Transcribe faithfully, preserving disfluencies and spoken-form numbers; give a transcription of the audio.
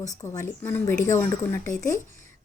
పోసుకోవాలి. మనం విడిగా వండుకున్నట్టయితే.